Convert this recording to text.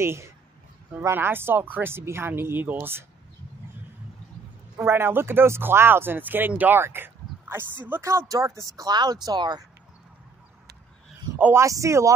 Right now, I saw Chrissy behind the Eagles. Right now, look at those clouds, and it's getting dark. I see, look how dark these clouds are. Oh, I see a lot.